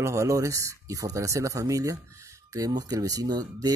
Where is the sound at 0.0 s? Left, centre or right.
Right.